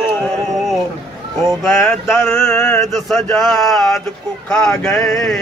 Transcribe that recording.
او بے درد سجاد کوں کھا ڳئے۔